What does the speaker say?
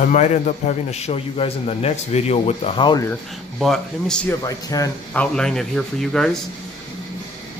I might end up having to show you guys in the next video with the howler, but let me see if I can outline it here for you guys.